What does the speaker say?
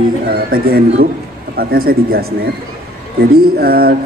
PGN Group, tepatnya saya di Gasnet. Jadi